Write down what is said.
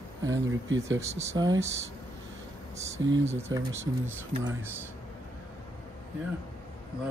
And repeat exercise. See that everything is nice. Yeah.